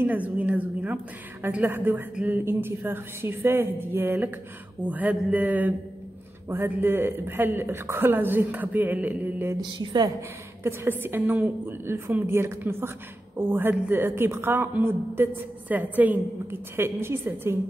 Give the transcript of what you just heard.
زوينة زوينة. غتلاحظي واحد الانتفاخ في الشفاه ديالك، وهاد بحال الكولاجين طبيعي للشفاه، كتحسي انه الفم ديالك تنفخ، وهاد كيبقى مده ساعتين، ماشي ساعتين.